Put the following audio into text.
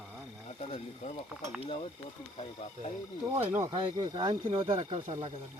તોય ન ખાય કોઈ, આનથી વધારે કરસા લાગે.